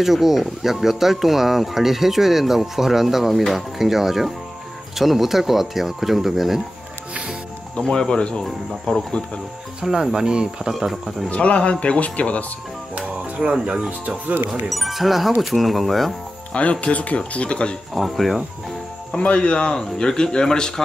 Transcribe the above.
해주고 약 몇 달 동안 관리를 해줘야 된다고 부화를 한다고 합니다. 굉장하죠? 저는 못할 것 같아요. 그 정도면은. 너무 활발해서 나 바로 구입하려고. 산란 많이 받았다고 하던데. 산란 한 150개 받았어요. 와, 산란 양이 진짜 후덜덜하네요. 산란하고 죽는 건가요? 아니요, 계속해요. 죽을 때까지. 아, 그래요? 한 마리당 10마리씩.